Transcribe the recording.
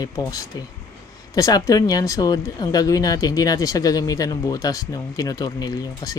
Poste. Tapos after nyan, so ang gagawin natin, hindi natin siya gagamitan ng butas nung tinutornilyo kasi.